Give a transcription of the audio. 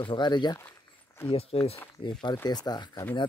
Los hogares ya. Y esto es parte de esta caminata.